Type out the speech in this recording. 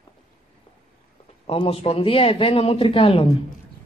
Ομοσπονδία Ευένομου Τρικάλων.